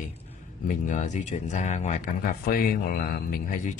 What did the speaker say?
Mình di chuyển ra ngoài quán cà phê hoặc là mình hay di.